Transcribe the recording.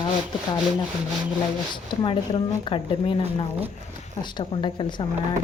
ಯಾವತ್ತೂ ಖಾಲಿನ ಕುಂದ್ರಂಗಿಲ್ಲ. ಎಷ್ಟು ಮಾಡಿದ್ರೂ ಕಡಿಮೆನ ನಾವು ಅಷ್ಟಕೊಂಡ ಕೆಲಸ ಮಾಡಿ.